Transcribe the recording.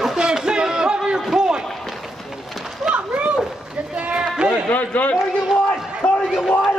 Liam, cover your point. Come on, Rue. Get there. Good, good, good. Tony, get wide. Tony, get wide.